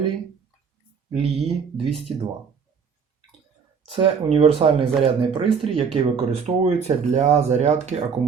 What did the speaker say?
LI 202. Це універсальний зарядний пристрій, який використовується для зарядки акумуляторів.